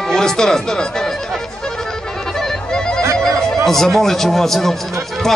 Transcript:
U restoran. Zamolit ćemo vas jednom.